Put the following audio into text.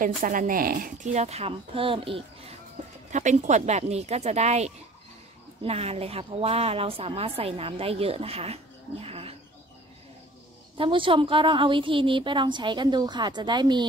เป็นสะระแหน่ที่เราทำเพิ่มอีก ถ้าเป็นขวดแบบนี้ก็จะได้ นานเลยค่ะเพราะว่าเราสามารถใส่น้ำได้เยอะนะคะนี่ค่ะ ท่านผู้ชมก็ลองเอาวิธีนี้ไปลองใช้กันดูค่ะจะได้มี